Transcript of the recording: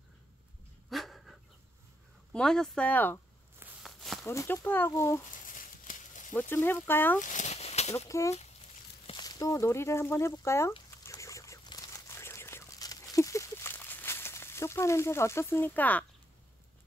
뭐 하셨어요? 우리 쪽파하고 뭐 좀 해볼까요? 이렇게 또 놀이를 한번 해볼까요? 쪽파 냄새가 어떻습니까?